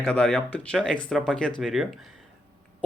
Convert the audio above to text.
Kadar yaptıkça ekstra paket veriyor.